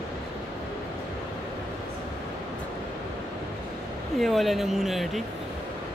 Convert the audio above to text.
ये वाला नमूना है, ठीक।